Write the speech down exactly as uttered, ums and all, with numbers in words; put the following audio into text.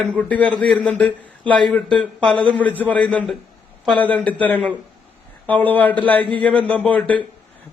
പെൺകുട്ടി വെറുതെ ഇരുന്നുണ്ട് ലൈവ് ഇട്ട് പലതും വിളിച്ചു പറയുന്നുണ്ട്, പല തണ്ടിത്തരങ്ങൾ. അവളുമായിട്ട് ലൈംഗിക ബന്ധം പോയിട്ട്.